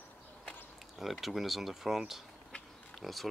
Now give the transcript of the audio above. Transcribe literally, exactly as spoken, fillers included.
Electric windows on the front. Also.